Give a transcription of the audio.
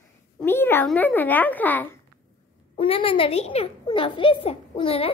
Mira, una naranja, una mandarina, una fresa, una.